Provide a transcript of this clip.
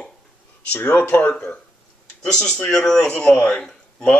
So you're a partner. This is Theater of the Mind.